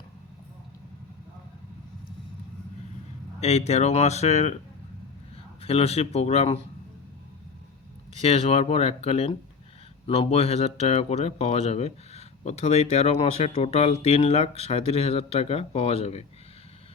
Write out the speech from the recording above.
এই 13 মাসের fellowship programme শেষ হওয়ার পর এককালীন 90,000 টাকা করে পাওয়া যাবে। অর্থাৎ এই 13 মাসে টোটাল 3,37,000 টাকা পাওয়া যাবে।